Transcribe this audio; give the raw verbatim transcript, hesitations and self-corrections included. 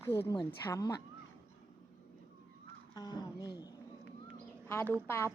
คือเหมือนช้ำอ่ะ อ้าว นี่ พาดูปลา